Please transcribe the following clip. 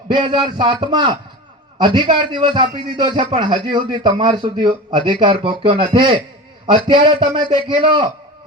2007માં અધિકાર દિવસ આપી દીધો છે, પણ હજી સુધી તમાર સુધી અધિકાર પહોંચ્યો નથી. અત્યારે તમે દેખી લો.